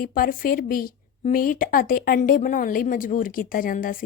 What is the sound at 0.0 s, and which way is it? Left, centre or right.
Speech, left.